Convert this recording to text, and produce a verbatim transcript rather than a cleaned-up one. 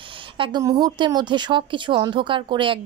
একদম মুহূর্তের মধ্যে সব কিছু অন্ধকার করে এক।